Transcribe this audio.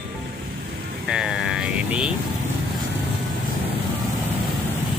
Nah, ini.